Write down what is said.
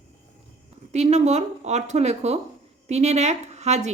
3 নম্বর অর্থ লেখো। 3-এর 1 হাজির।